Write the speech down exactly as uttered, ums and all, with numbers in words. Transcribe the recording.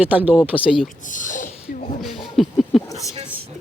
Так довго посидів.